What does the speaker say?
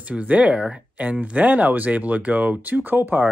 Through there, and then I was able to go to Copar.